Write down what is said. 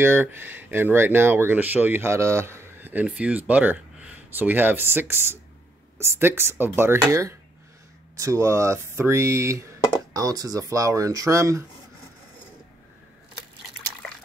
Here, and right now we're going to show you how to infuse butter. So we have 6 sticks of butter here to 3 ounces of flour and trim.